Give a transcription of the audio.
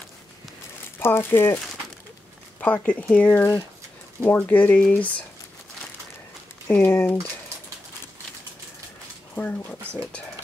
Pocket, pocket here, more goodies, and where was it?